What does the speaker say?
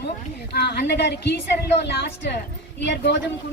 అన్నగారి కీసరలో last year గోధుమ.